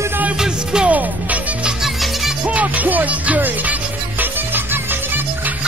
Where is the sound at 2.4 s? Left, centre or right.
Right.